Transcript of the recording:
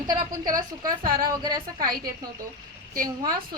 तर आपण त्याला सुका चारा वगैरे असं काही देत नव्हतो तेव्हा.